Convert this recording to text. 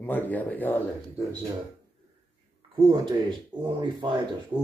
Maggie heb ik ja, zegt hij. Dus Quarantine is only fighters.